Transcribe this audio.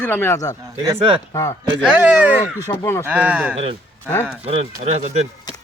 দিলাম 1000। ঠিক আছে। হ্যাঁ। এই যে। কি সব নষ্ট করে দিল। ধরেন। হ্যাঁ। ধরেন, আরো 1000 দেন।